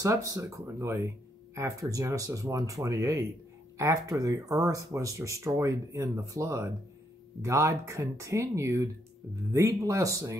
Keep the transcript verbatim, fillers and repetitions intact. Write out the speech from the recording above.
Subsequently, after Genesis one twenty-eight, after the earth was destroyed in the flood, God continued the blessing.